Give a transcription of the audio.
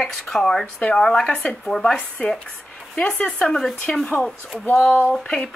Cards. They are, like I said, 4x6. This is some of the Tim Holtz wallpaper.